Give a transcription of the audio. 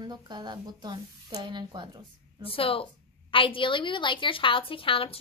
Cada botón que hay en el cuadros. So, ideally, we would like your child to count up to